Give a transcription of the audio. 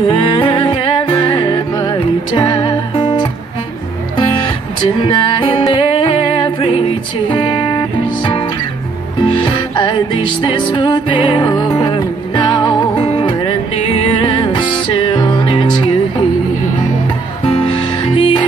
And I had my doubt, denying every tears. I wish this would be over now, but I need and I still need you here.